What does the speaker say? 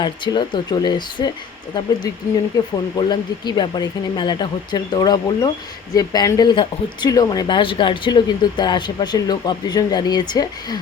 ছিল, তো চলে এসছে। তো তারপরে দুই তিনজনকে ফোন করলাম যে কী ব্যাপার, এখানে মেলাটা হচ্ছে না। তো ওরা বললো যে প্যান্ডেল হচ্ছিলো, মানে বাঁশ গাড়ছিল, কিন্তু তার আশেপাশের লোক অবজেকশন জানিয়েছে।